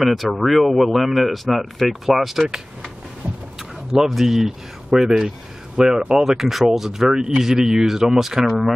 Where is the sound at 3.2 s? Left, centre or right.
Right.